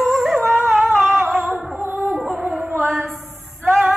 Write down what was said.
الله هو.